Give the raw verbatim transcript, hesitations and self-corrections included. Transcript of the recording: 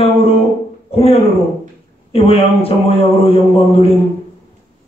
모양으로 공연으로 이 모양 저 모양으로 영광 돌린.